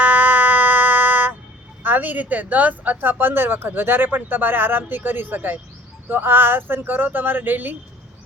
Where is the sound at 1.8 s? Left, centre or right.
Right.